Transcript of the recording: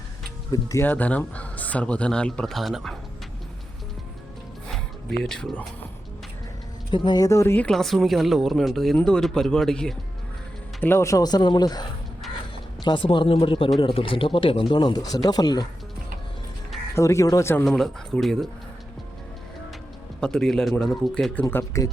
വിദ്യാധനം സർവധനാൽ പ്രധാനം. ബ്യൂട്ടിഫുൾ. പിന്നെ ഏതോ ഒരു ഈ ക്ലാസ് റൂമിക്ക് നല്ല ഓർമ്മയുണ്ട്. എന്തോ ഒരു പരിപാടിക്ക് എല്ലാ വർഷവും അവസാനം നമ്മൾ ക്ലാസ് മാറുന്നതിന് മുമ്പ് ഒരു പരിപാടി നടത്തുള്ളൂ. സെൻഡ് ഓഫ് പാർട്ടിയാണോ എന്തുവാണോ എന്തോ, സെൻഡ് ഓഫ് അല്ലല്ലോ. അതൊരിക്കൽ ഇവിടെ വെച്ചാണ് നമ്മൾ കൂടിയത്. 10 എല്ലാവരും കൂടെ അന്ന് പൂ കേക്കും കപ്പ് കേക്കും.